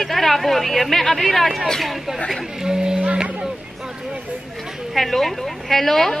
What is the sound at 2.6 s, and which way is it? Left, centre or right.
Speech, centre.